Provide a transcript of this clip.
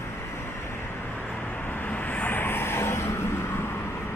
(no speech)